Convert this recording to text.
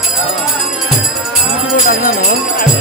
युट्यूबवर टाकणार ना?